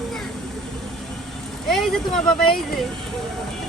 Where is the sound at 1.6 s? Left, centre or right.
Centre.